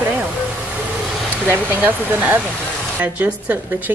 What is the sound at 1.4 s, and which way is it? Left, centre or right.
A woman's voice, right.